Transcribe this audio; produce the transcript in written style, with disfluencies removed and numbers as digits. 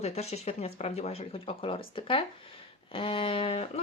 Tutaj też się świetnie sprawdziła, jeżeli chodzi o kolorystykę. No.